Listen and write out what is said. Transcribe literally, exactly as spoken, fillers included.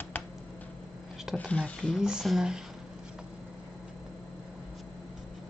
Что-то написано.